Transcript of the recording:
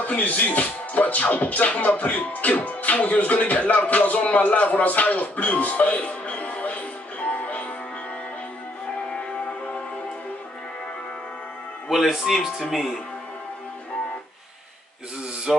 Japanese Zeus, but tapping my blue. Kid thought he was gonna get loud cause I was on my life when I was high off blues. Well, it seems to me this is